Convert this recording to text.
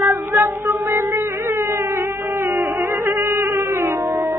लज्जत मिली।